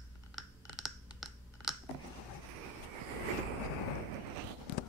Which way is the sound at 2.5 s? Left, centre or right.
Right.